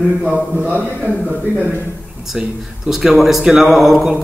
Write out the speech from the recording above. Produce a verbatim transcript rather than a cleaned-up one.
तो आपको बता दिया कि हम करते हैं। सही। तो उसके इसके अलावा और कौन?